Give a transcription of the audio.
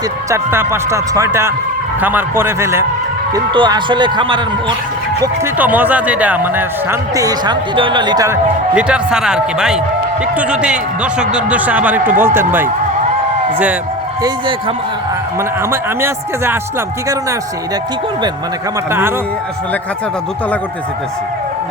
চারটা পাঁচটা ছয়টা খামার করে ফেলে, কিন্তু আসলে খামারের প্রকৃত মজা যেটা, মানে শান্তি, এই শান্তিটা হইলো লিটার লিটার ছাড়া আর কি। ভাই একটু যদি দর্শকদের উদ্দেশ্যে আবার একটু বলতেন ভাই, যে এই যে মানে আমি আজকে যে আসলাম কি কারণে আসছি, এটা কি করবেন, মানে খামারটা আরো আসলে খাঁচাটা দোতলা করতে চাইতেছি।